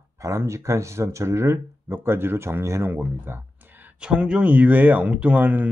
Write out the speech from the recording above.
바람직한 시선 처리를 몇 가지로 정리해 놓은 겁니다. 청중 이외에 엉뚱한